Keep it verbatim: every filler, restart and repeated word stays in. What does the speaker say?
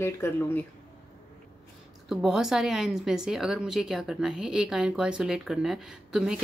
कर लूँगी। तो बहुत सारे आयन्स में से अगर मुझे क्या करना है, एक आयन को आइसोलेट करना है, तो मैं।